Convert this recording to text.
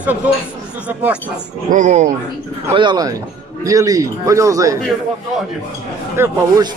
São todos os seus apóstolos. Bom, olha lá. E ali, olha o Zé. Epá, hoje.